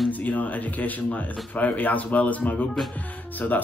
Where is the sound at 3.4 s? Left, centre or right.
Left.